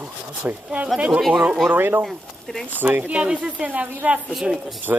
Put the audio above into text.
Sí. ¿Uterino? Tres. Sí. Y a veces en la vida así es. Sí.